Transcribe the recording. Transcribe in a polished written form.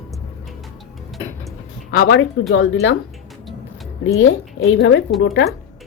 আবার একটু জল দিলাম, দিয়ে এইভাবে পুরোটা।